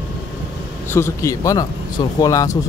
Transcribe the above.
ຊູຊູກິບໍ່ເນາະ ສວນຄົວລາວຊູຊູ